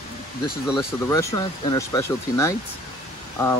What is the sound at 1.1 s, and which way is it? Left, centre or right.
Speech, centre.